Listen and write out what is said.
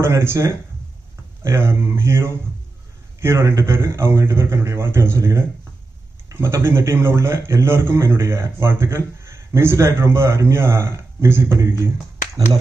நடித்த ஹீரோ ரெண்டு பேர், அவங்க ரெண்டு பேருக்கும் என்னுடைய வாழ்த்துக்கள் சொல்லிக்கிறேன். மற்றபடி இந்த டீமில் உள்ள எல்லாருக்கும் என்னுடைய வாழ்த்துக்கள். மியூசிக் டைரக்டர் ரொம்ப அருமையாக மியூசிக் பண்ணியிருக்கீங்க, நல்லா.